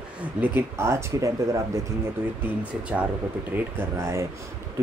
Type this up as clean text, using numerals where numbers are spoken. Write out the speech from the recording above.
लेकिन आज के टाइम पे अगर आप देखेंगे तो ये 3 से 4 रुपये पे ट्रेड कर रहा है। तो।